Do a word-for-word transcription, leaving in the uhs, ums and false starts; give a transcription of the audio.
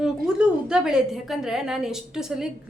ಕೂದಲು ಉದ್ದ ಬೆಳೆಯುತ್ತೆ. ಯಾಕಂದರೆ ನಾನು ಎಷ್ಟು ಸಲ.